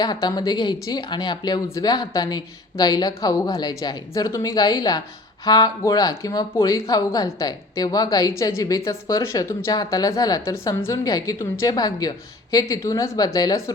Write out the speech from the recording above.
हातामध्ये घ्यायची आणि आपल्या उजव्या हाताने गाईला खाऊ घालायचे आहे. जर तुम्ही गाईला हा गोळा किंवा पोळी खाऊ घालताय तेव्हा गाईच्या जिभेचा स्पर्श तुमच्या हाताला झाला तर समजून घ्या की तुमचे भाग्य हे तिथूनच बदलायला सुरुवात.